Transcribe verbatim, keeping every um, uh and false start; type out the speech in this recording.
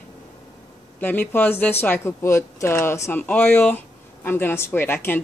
Let me pause this so I could put uh, some oil. I'm gonna spray it. I can't.